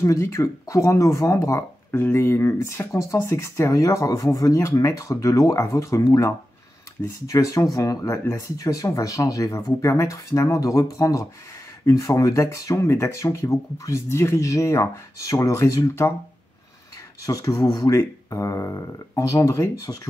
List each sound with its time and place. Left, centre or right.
0.0 s speech: left
1.9 s speech: left
2.1 s speech: left
17.3 s speech: left
18.3 s speech: left
19.9 s speech: left